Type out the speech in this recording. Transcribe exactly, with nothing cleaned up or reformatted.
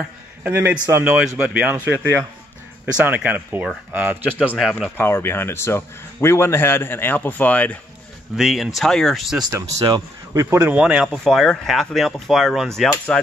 And they made some noise, but to be honest with you, they sounded kind of poor. Uh, it just doesn't have enough power behind it. So we went ahead and amplified the entire system. So we put in one amplifier. Half of the amplifier runs the outside.